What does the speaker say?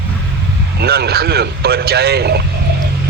นั่นคือเปิดใจ